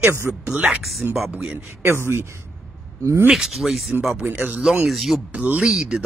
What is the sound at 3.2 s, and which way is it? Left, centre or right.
Speech, centre.